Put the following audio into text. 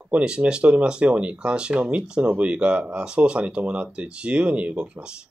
ここに示しておりますように、鉗子の3つの部位が操作に伴って自由に動きます。